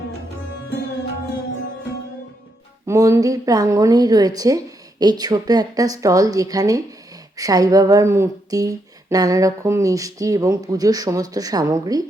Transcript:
মন্দির প্রাঙ্গণেই রয়েছে এই ছোট একটা স্টল, যেখানে সাই বাবার মূর্তি, নানা রকম মিষ্টি এবং পুজোর সমস্ত সামগ্রী।